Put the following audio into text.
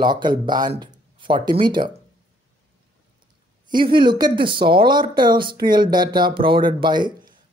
Local band 40 meter. If you look at the solar terrestrial data provided by